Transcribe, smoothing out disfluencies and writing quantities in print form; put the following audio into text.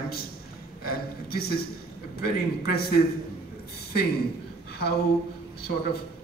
And this is a very impressive thing, how sort of